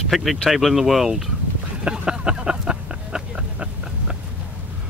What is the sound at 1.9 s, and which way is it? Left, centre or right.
Vehicle, centre.